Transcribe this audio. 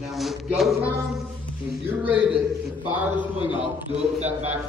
Now, when it's go time, when you're ready to fire the swing off, do it with that back.